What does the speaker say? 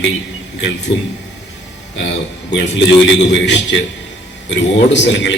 ഗൾഫിലെ ജോലിയൊക്കെ ഉപേക്ഷിച്ച് ഒരുപാട് സ്ഥലങ്ങളിൽ.